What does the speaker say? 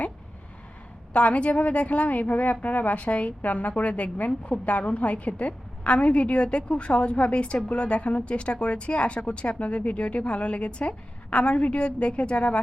তো আমি যেভাবে দেখালাম এইভাবে আপনারা বাসায় রান্না করে দেখবেন, খুব দারুণ হয় খেতে। আমি ভিডিওতে খুব সহজভাবে স্টেপগুলো দেখানোর চেষ্টা করেছি। আশা করছি আপনাদের ভিডিওটি ভালো লেগেছে। আমার ভিডিও দেখে যারা